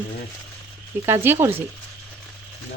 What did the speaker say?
এই কাজিয়া করছে।